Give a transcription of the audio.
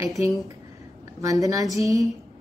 I think Vandana ji,